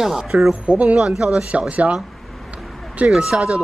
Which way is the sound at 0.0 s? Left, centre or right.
Centre.